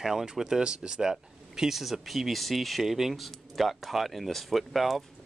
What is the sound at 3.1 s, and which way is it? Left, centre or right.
Speech, centre.